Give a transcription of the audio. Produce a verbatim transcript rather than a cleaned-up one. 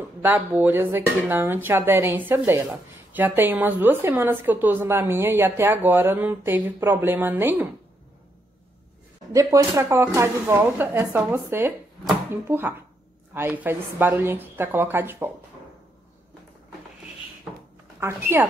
Dá bolhas aqui na antiaderência dela. Já tem umas duas semanas que eu tô usando a minha e até agora não teve problema nenhum. Depois, pra colocar de volta, é só você empurrar. Aí faz esse barulhinho aqui pra colocar de volta. Aqui